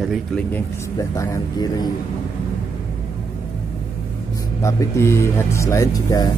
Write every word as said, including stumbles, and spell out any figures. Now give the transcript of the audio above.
Jari kelingking di sebelah tangan kiri. Tapi di hadis lain juga.